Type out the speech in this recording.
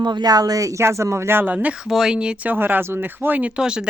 Я замовляла не хвойні, цього разу не хвойні, теж.